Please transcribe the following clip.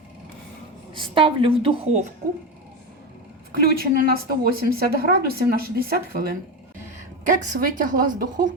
Ставлю в духовку, включену на 180 градусів на 60 хвилин. Кекс витягла з духовки.